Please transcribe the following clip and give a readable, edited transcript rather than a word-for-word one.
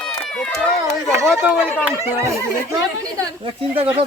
দেখছো, এই দেখো, কত বড় কাম দেখছো, এক চিন্তা কথা।